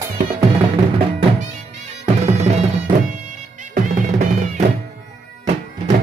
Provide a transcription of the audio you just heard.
(no speech)